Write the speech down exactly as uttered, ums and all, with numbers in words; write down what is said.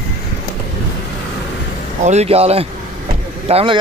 और जी क्या हाल है? टाइम लगा।